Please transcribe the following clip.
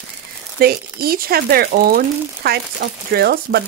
They each have their own types of drills, but